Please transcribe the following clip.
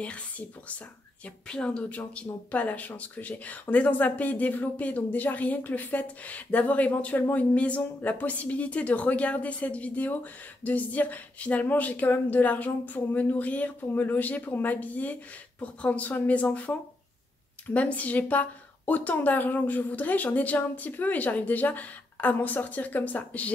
Merci pour ça. Il y a plein d'autres gens qui n'ont pas la chance que j'ai. On est dans un pays développé, donc déjà rien que le fait d'avoir éventuellement une maison, la possibilité de regarder cette vidéo, de se dire finalement j'ai quand même de l'argent pour me nourrir, pour me loger, pour m'habiller, pour prendre soin de mes enfants. Même si j'ai pas autant d'argent que je voudrais, j'en ai déjà un petit peu et j'arrive déjà à m'en sortir comme ça.